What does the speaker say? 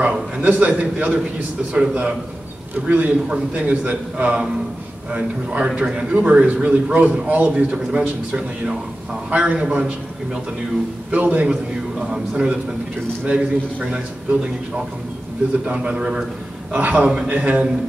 And this is, I think, the other piece, the sort of the really important thing is that in terms of our journey on Uber is really growth in all of these different dimensions. Certainly, hiring a bunch. We built a new building with a new center that's been featured in some magazines. It's a very nice building. You should all come visit down by the river. And